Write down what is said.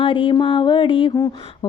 મારી માવડી હું.